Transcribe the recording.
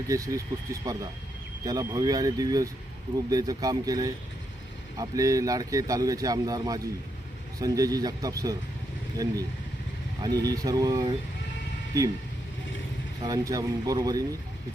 केसरी कुस्ती स्पर्धा, त्याला भव्य आणि दिव्य रूप द्यायचं काम केलं आहे आपले लाडके तालुक्याचे आमदार माजी संजयजी जगताप सर यांनी आणि ही सर्व टीम सरांच्या बरोबरीने.